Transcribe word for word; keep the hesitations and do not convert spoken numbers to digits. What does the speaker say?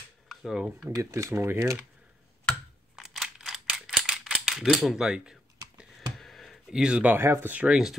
So get this one over here. This one's like uses about half the strength.